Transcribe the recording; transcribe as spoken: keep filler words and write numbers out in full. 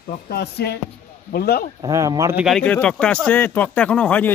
তক্তা আসছে, বল দাও। হ্যাঁ, মারুতি গাড়ি করে তক্তা আসছে, তক্তা এখনো হয়নি।